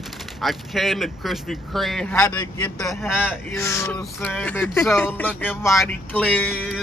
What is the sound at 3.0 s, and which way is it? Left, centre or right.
Speech, centre.